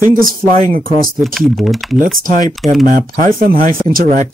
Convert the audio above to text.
Fingers flying across the keyboard, let's type nmap --interact.